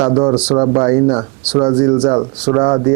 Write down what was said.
চাদর, সূরা বাইনা, সূরা জিলজাল, সূরা।